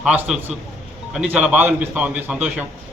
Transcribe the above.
Hostels అన్నీ చాలా బాగా అనిపిస్తూ ఉంది. సంతోషం.